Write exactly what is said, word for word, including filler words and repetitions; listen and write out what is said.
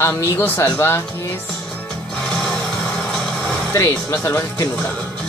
Amigos Salvajes tres, más salvajes que nunca.